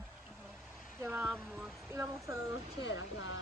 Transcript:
Íbamos solo dos cheras,